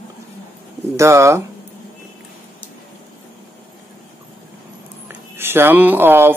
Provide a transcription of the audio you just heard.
The sum of